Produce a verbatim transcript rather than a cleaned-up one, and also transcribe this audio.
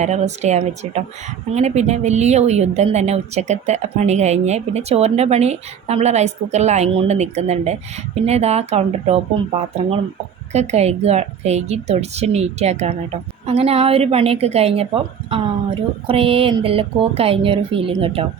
Rest ചെയ്യാൻ വെച്ചിട്ടോ. അങ്ങനെ പിന്നെ വലിയ യുദ്ധം തന്നെ ഉച്ചക്കത്തെ പണി കഴിഞ്ഞ് പിന്നെ ചോറിന്റെ പണി നമ്മൾ റൈസ് കുക്കറിൽ ആയിക്കൊണ്ട് നിൽക്കുന്നുണ്ട്. പിന്നെ ഇതാ കൗണ്ടർ ടോപ്പും പാത്രങ്ങളും ഒക്കെ കഴുകുക, കഴുകി തുടച്ച് നീറ്റാക്കുകയാണ് കേട്ടോ. അങ്ങനെ ആ ഒരു പണിയൊക്കെ കഴിഞ്ഞപ്പോൾ ഒരു കുറേ എന്തെല്ലൊക്കെയോ കഴിഞ്ഞൊരു ഫീലിംഗ് കേട്ടോ.